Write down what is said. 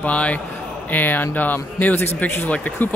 By, and maybe we'll take some pictures of like the coupon.